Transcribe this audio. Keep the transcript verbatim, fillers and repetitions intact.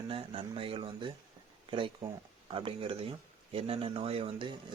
நன்மைகள் வந்து கிடைக்கும் அப்படிங்கிறதையும், என்னென்ன நோயை வந்து.